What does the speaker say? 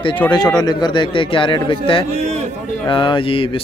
छोटे छोटे लिंगर देखते हैं क्या रेट बिकता है। जी।